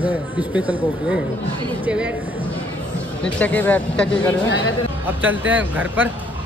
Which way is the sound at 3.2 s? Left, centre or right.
Centre.